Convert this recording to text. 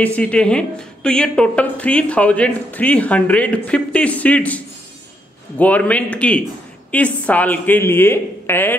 सीटें हैं? तो ये total 3350 seats government की इस साल के लिए ऐड।